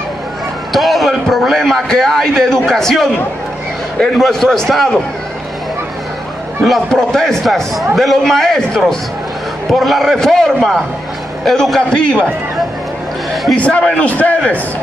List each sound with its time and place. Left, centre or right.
0.7 s a sound: centre
1.3 s a man's voice: centre
4.2 s a man's voice: centre
6.9 s a man's voice: centre
11.9 s a man's voice: centre
13.6 s a man's voice: left